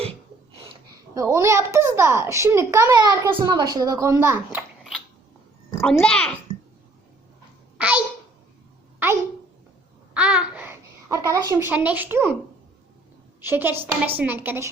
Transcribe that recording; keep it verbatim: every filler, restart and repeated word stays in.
Onu yaptız da şimdi kamera arkasına başladık ondan. Anne. Ay. Ay. Aa. Arkadaşım, sen ne istiyorsun? Şeker istemezsin arkadaşım.